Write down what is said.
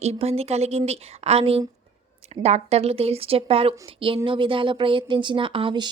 ఇబ్బంది కలిగింది అని డాక్టర్లు తేల్చి చెప్పారు. ఎన్నో విధాలు ప్రయత్నించిన ఆ విషయం.